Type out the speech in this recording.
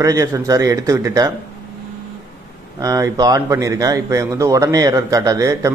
Temperature சென்சாரை எடுத்து விட்டுட்டேன். இப்போ ஆன் பண்ணியிருக்கேன். இப்போ எனக்கு வந்து உடனே எரர் காட்டாது.